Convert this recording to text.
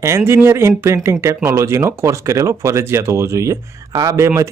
Engineer in printing ટેકનોલોજીનો course કરેલો ફરજિયાત હોવો જોઈએ. આ બેમાંથી.